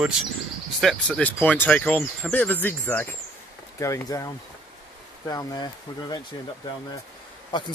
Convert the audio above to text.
Steps at this point take on a bit of a zigzag going down there. We're going to eventually end up down there. I can